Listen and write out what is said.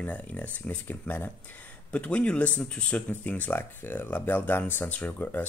in a significant manner. But when you listen to certain things like La Belle Dame sans